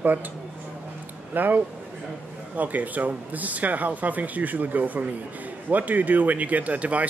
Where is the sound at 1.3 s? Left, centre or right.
Right.